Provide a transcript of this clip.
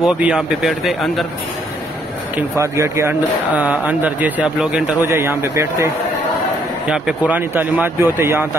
वो भी यहाँ पे बैठते अंदर किंग फहद गेट के अंदर जैसे आप लोग एंटर हो जाए यहाँ पे बैठते। यहाँ पे कुरानी तालीमात भी होते, यहाँ।